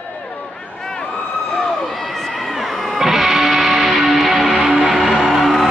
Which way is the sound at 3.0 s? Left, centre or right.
Centre.